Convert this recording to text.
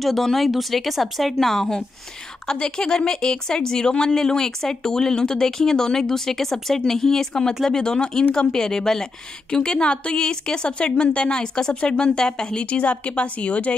जो दोनों एक दूसरे के सबसेट ना हो। अब देखिए अगर मैं एक सेट 0 1 ले लूँ, एक सेट 2 ले लूँ, तो देखेंगे दोनों एक दूसरे के सबसेट नहीं है, इसका मतलब ये दोनों इनकम्पेरेबल है, क्योंकि ना तो ये इसके सबसेट बनता है ना इसका सबसेट बनता है। पहली चीज़ आपके पास ये हो जाएगी।